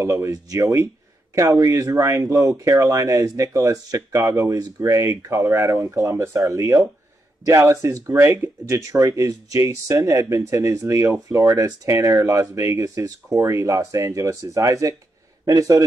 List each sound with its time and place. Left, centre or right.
0.0 s a man's voice: right